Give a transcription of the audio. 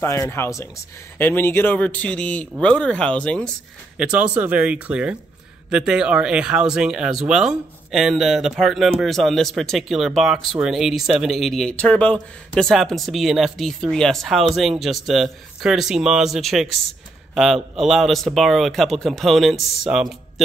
Iron housings. And when you get over to the rotor housings, it's also very clear that they are a housing as well. And the part numbers on this particular box were an 87 to 88 turbo. This happens to be an FD3S housing. Just a courtesy Mazdatrix allowed us to borrow a couple components.